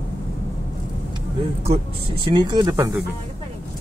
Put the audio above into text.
Dia ikut sini ke depan tu lagi? Depan lagi.